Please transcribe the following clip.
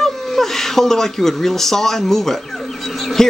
Hold it like you would real saw and move it.